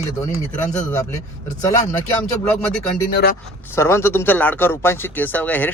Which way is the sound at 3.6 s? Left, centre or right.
Centre.